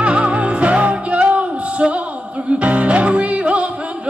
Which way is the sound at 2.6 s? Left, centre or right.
Right.